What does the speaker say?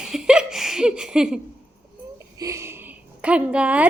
కంగారు.